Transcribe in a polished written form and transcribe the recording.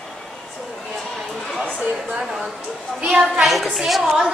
So we are trying to safeguard all. We are trying to save all.